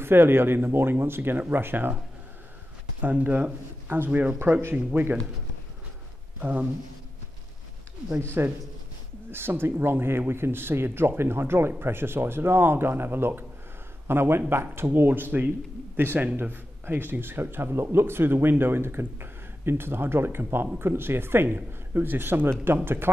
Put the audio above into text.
Fairly early in the morning, once again at rush hour, and as we are approaching Wigan, they said, there's something wrong here, we can see a drop in hydraulic pressure. So I said, oh, I'll go and have a look. And I went back towards this end of Hastings Coach to have a look, looked through the window into the hydraulic compartment, couldn't see a thing. It was as if someone had dumped a